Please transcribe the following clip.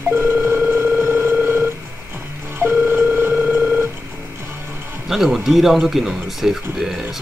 なんでこのディーラーの時の制服で。